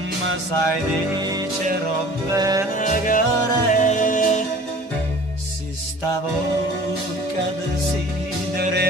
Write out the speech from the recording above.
Ma sai dicere bene che si sta bocca desidera.